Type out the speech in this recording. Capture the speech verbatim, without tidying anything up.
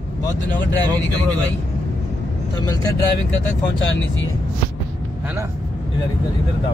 बहुत दिन हो गए ड्राइविंग नहीं करी थी भाई, तो मिलते हैं ड्राइविंग करते फोन चार्ज नहीं चाहिए, है ना। इधर इधर इधर।